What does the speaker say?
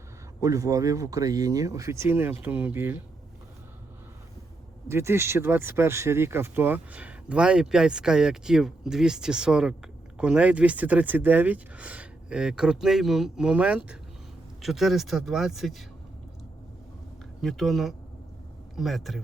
У Львові, в Україні. Офіційний автомобіль. 2021 рік авто. 2,5 Skyactiv, 240 коней, 239. Крутний момент 420 ньютонометрів.